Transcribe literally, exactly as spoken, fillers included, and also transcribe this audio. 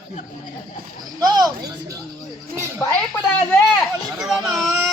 ஓ. நீ பயப்படாதே. வலிக்குதாண்ணா?